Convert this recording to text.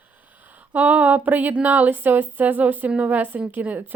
Приєдналися ось це зовсім новесенькі.